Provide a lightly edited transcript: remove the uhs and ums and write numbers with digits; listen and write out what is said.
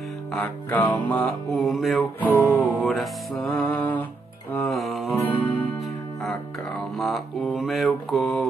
Acalma o meu coração, acalma o meu coração.